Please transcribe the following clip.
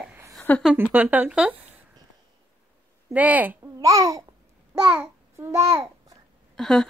뭐라고? 네. 네. 네. 네.